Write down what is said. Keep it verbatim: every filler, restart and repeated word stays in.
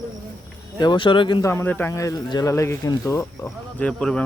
এবছরও কিন্তু আমাদের টাঙ্গাইল জেলা লেগে কিন্তু যে পরিমাণ।